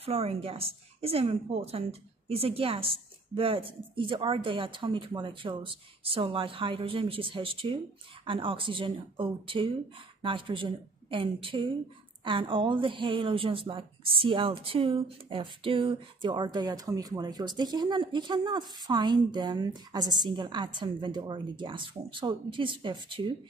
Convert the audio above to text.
Fluorine gas is important, is a gas, but it are diatomic molecules. So like hydrogen, which is H2, and oxygen O2, nitrogen N2, and all the halogens like Cl2, F2, they are diatomic molecules. You cannot find them as a single atom when they are in the gas form. So it is F2.